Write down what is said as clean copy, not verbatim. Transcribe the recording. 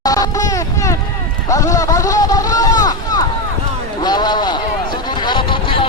बाजूला, बाजूला, बाजूला. वा वा वा. सुधीर घरात.